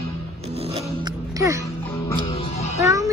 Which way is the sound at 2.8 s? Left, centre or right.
Centre.